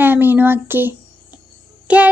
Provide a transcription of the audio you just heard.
නෑ මීනු අක්කි.